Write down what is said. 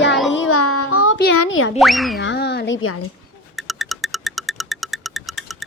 ပြာလေးပါ။အော်ပြန်နေရပြန်နေရလိပ်ပြာလေး။